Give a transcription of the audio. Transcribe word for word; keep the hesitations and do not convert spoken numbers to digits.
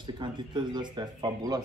Niște cantități de-astea fabuloase.